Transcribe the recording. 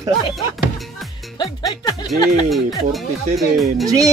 G47. G.